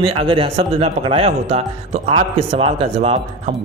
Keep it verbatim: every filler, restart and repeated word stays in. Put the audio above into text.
ने अगर यह शब्द न पकड़ाया होता तो आपके सवाल का जवाब हम।